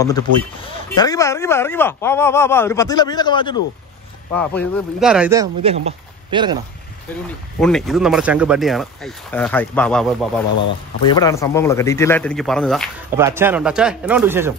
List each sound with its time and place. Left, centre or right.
0.3 s speech: right
0.7 s speech: centre
7.6 s speech: centre